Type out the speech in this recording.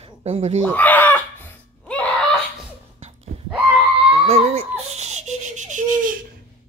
Nang bali. Wait, wait, wait.